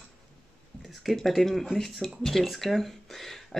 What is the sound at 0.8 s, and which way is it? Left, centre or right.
Speech, centre.